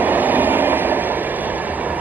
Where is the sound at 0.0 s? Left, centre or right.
Right.